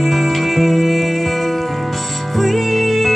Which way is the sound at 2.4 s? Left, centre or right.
Centre.